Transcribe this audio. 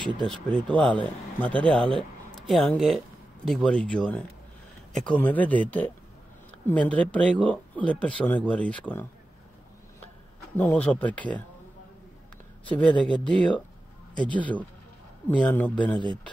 Spirituale, materiale e anche di guarigione. E come vedete, mentre prego, le persone guariscono. Non lo so perché. Si vede che Dio e Gesù mi hanno benedetto.